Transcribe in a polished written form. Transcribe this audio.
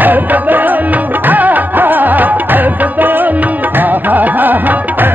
दयालु, दयालु।